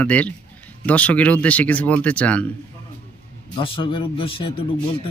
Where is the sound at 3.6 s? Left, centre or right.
Left.